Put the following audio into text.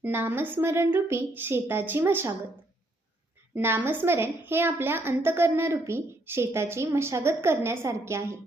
नामस्मरणरूपी शेताची मशागत. नामस्मरण हे आपल्या अंतःकरणारूपी शेताची मशागत करण्यासारखे आहे.